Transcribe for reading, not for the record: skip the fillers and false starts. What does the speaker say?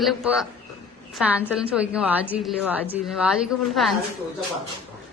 ഇപ്പൊ ഫാൻസ് എല്ലാം ചോദിക്കും, വാജി ഇല്ലേ, വാജി ഇല്ലേ? വാജിക്ക് ഫുൾ ഫാൻസ്.